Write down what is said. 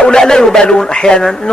هؤلاء لا يبالون أحيانا.